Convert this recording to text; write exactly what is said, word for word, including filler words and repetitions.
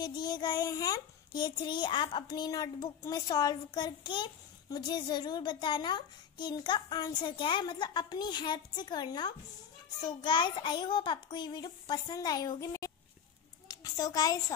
दिए गए हैं ये थ्री आप अपनी नोटबुक में सॉल्व करके मुझे ज़रूर बताना कि इनका आंसर क्या है, मतलब अपनी हेल्प से करना। So guys I hope आपको ये वीडियो पसंद आई होगी। So guys.